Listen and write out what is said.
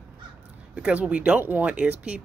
Because what we don't want is people